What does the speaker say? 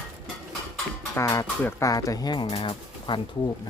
ตาเปลือกตาจะแห้งนะครับ ควันธูป